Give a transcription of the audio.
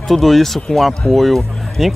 Tudo isso com apoio